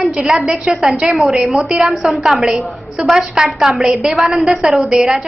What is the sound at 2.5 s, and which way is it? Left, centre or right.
A woman's voice, right.